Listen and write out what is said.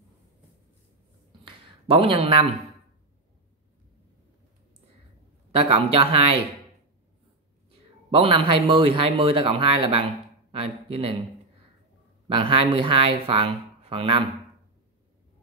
4 nhân 5 ta cộng cho 2, 4 5 20, 20 ta cộng 2 là bằng chứ này bằng 22 phần 5.